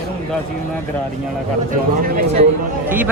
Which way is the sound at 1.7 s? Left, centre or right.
Right.